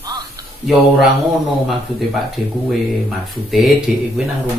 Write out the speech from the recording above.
Ya ora ngono maksude Pakde kuwe, maksude dhek kuwe nang rumah.